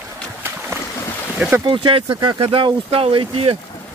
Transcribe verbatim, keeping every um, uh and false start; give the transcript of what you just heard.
Это получается, как когда устал идти.